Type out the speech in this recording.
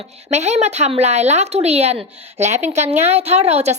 ไม่ให้มาทำลายรากทุเรียน และเป็นการง่ายถ้าเราจะ